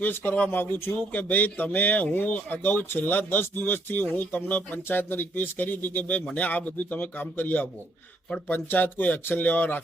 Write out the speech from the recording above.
Request કરવા માગું છું કે ભાઈ તમે, હું અગાઉ છેલ્લા 10 દિવસથી હું તમને પંચાયતને રિક્વેસ્ટ કરી હતી કે ભાઈ, મને આ બધું તમે કામ કરી આપો, પણ પંચાયત કોઈ એક્શન લેવા.